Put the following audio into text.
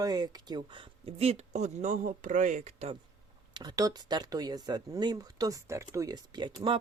Проєктів, від одного проєкта. Хто стартує з одним, хто стартує з п'ятьма.